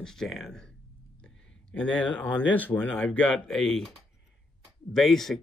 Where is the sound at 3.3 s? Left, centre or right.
Centre.